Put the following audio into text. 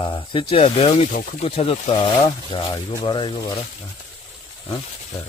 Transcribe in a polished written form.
셋째, 매형이 더 큰 거 찾았다. 자, 이거 봐라, 이거 봐라. 어? 자.